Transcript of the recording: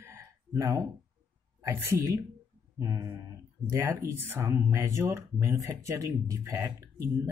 Now I feel there is some major manufacturing defect in